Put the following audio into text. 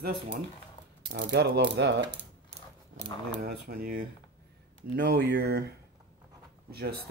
This one, gotta love that. Yeah, that's when you know you're just.